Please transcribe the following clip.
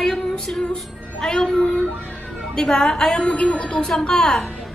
Ayaw mong, di ba? Ayaw mong inuutusan ka.